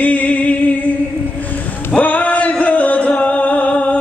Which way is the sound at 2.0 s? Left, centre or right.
Left.